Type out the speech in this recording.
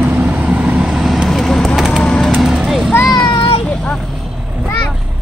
Bye. Bye.